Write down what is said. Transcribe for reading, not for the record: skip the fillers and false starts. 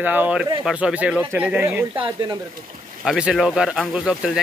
और परसों अभिषेक लोग चले जाएंगे, उल्टा हाथ देना मेरे को। अभिषेक लोग और अंकुश लोग चले जाएंगे।